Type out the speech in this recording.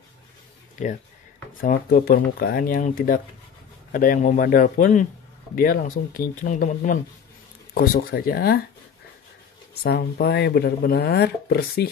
Ya, sama ke permukaan yang tidak ada yang membandel pun dia langsung kinclong teman-teman. Gosok saja sampai benar-benar bersih.